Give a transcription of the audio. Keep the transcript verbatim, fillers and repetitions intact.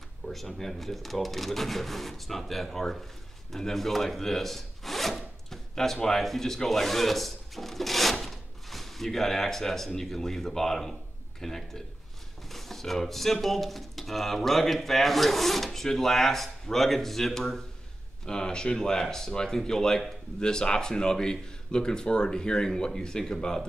Of course, I'm having difficulty with it, but it's not that hard. And then go like this. That's why if you just go like this, you got access and you can leave the bottom connected. So simple, uh, rugged fabric should last, rugged zipper uh, should last. So I think you'll like this option. I'll be looking forward to hearing what you think about this.